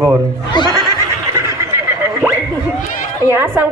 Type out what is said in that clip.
Nya asang.